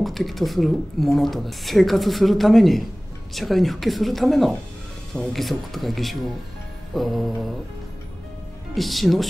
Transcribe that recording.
的とするものと、生活するために、社会に復帰するためのその義足とか義手を一種の。